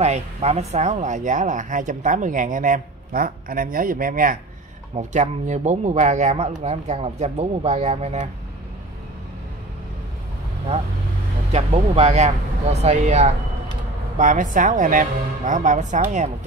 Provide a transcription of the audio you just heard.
Này 3m6 là giá là 280.000 anh em. Đó, anh em nhớ giùm em nha. 100 như 43 gram á, lúc nãy em cân là 143 gram anh em. Đó, 143 gram cho size 3m6 anh em. Đó, 3m6 nha.